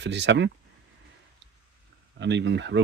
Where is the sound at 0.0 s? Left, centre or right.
Right.